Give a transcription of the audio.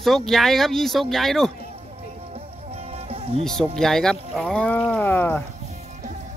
สกใหญ่ครับยี่สกใหญ่ดู ยี่สกใหญ่ครับอ๋อ